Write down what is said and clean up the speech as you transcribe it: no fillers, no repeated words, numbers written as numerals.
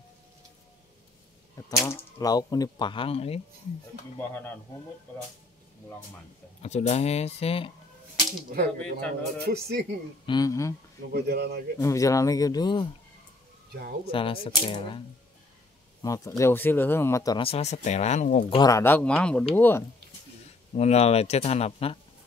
Eta lauk meni pahang euy. Di bahanan humut kalah mulang manteh. Sudah hese. Tapi can eureun. Pusing. Heeh. Nu jalan lagi. Jalan lagi duh. Jauh. Salah setelan. Motor jauh sih leuheung motorna salah setelan garadag mah bodoh. Mun lecet handapna.